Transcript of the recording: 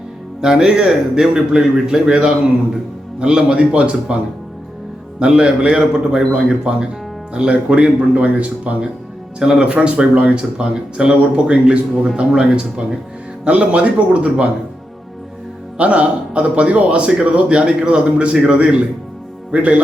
நான் அநேக தேவனுடைய பிள்ளைகள் வீட்டில் வேதாகமம் உண்டு. நல்ல மதிப்பாக வச்சுருப்பாங்க, நல்ல விலையேறப்பட்ட பைபிள் வாங்கியிருப்பாங்க, நல்ல கொரியன் பிரிண்ட் வாங்கி வச்சுருப்பாங்க, சிலர் ரெஃபரன்ஸ் பைபிள் வாங்கி வச்சுருப்பாங்க, சிலர் ஒரு பக்கம் இங்கிலீஷ் ஒரு பக்கம் தமிழ் வாங்கி வச்சுருப்பாங்க, நல்ல மதிப்பை கொடுத்துருப்பாங்க. ஆனால் அதை பதிவாக வாசிக்கிறதோ தியானிக்கிறதோ அதை முடிச்சிக்கிறதே இல்லை. வீட்டில்.